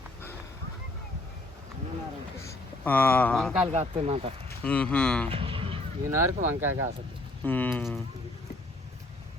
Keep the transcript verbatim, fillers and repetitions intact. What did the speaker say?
ఆ. వంకాయలు కాస్తాయి మాట. మ్మ్హ్మ్. ఈ నారుకు వంకాయ కాస్తుంది. మ్మ్.